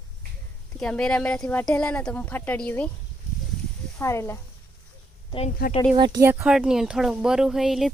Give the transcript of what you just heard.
કે આ મેરા મેરાથી વાઢેલા ને તો ફાટડિયું વી હારેલા. ત્રણ ફાટડી વાઢિયા ખડની અને થોડુંક બરું હોય એ લીધું.